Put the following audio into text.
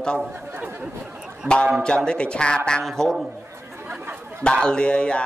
ទៅបើមិនចឹងទេគេឆាតាំងហ៊ុនដាក់លាយ។